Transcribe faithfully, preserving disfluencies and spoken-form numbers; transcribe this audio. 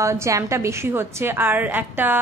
জ্যামটা বেশি হচ্ছে। আর একটা।